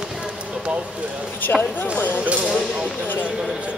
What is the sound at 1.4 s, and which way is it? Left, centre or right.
Speech, left.